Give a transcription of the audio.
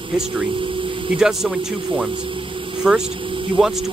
History, he does so in two forms. First, he wants to